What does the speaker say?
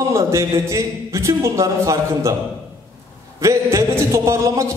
Devleti bütün bunların farkında ve devleti toparlamak